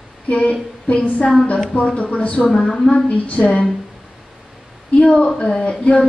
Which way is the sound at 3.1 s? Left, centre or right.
Left.